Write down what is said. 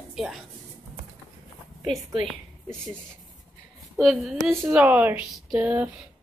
Yeah. Basically, this is all our stuff.